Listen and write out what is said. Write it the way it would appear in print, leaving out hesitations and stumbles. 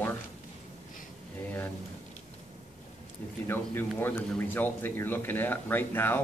And if you don't do more, then the result that you're looking at right now